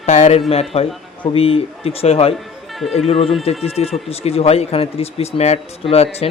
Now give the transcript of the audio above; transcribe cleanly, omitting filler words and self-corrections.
টায়ারের ম্যাট হয়, খুবই টিকসই হয়। তো এগুলোর ওজন 33 থেকে 36 কেজি হয়। এখানে 30 পিস ম্যাট চলে যাচ্ছেন।